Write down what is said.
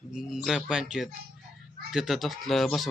ग्रामपंचायत तिथं तसलं बसव.